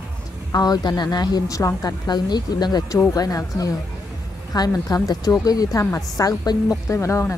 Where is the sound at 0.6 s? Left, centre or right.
Left.